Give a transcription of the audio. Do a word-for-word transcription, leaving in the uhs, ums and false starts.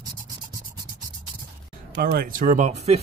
All right, so we're about fifty.